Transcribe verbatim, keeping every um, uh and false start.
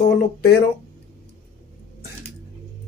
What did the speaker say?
Solo, pero.